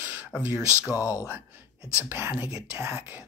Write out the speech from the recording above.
of your skull. It's a panic attack.